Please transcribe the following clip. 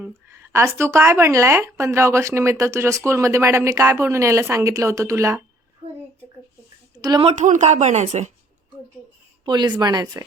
आज तू काय बनलाय 15 ऑगस्ट निमित्त? तुझ्या स्कूलमध्ये मॅडमने काय बनून यायला सांगितलं होतं तुला? तुला मोठं होऊन काय बनायचंय? पोलीस बनायचंय.